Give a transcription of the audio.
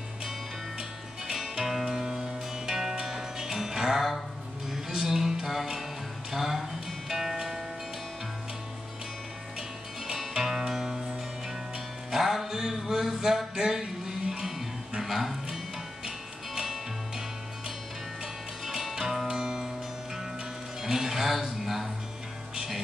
And how it isn't our time. I live with that daily reminder, and it has not changed.